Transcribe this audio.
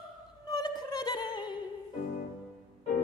Non crederei.